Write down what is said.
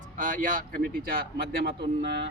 या कमिटीच्या माध्यमातून.